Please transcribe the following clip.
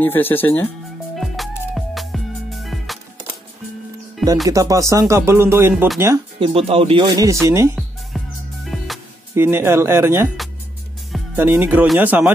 Ini VCC-nya. Dan kita pasang kabel untuk inputnya, input audio ini di sini. Ini LR-nya. Dan ini ground-nya sama.